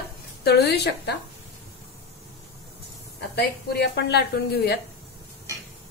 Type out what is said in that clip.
तळूही शकता. आता एक पुरी आपण लाटून घेऊयात.